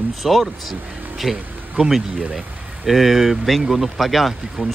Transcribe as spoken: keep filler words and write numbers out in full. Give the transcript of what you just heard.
Consorzi che, come dire, eh, vengono pagati con